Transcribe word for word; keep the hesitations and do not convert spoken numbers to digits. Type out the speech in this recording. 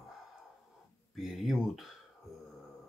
Период.